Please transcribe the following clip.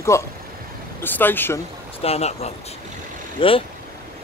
You've got the station, it's down that road, yeah?